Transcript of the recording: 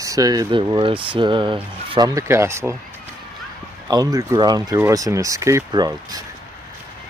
Say there was, from the castle, underground there was an escape route.